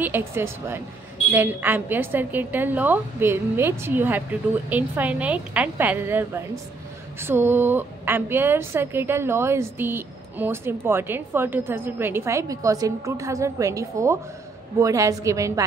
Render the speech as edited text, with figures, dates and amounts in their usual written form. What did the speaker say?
Excess one. Then Ampere circuital law, in which you have to do infinite and parallel ones. So Ampere circuital law is the most important for 2025 because in 2024 board has given